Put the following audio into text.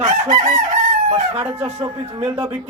400 piece বা 450 piece মেলটা বিক্রি।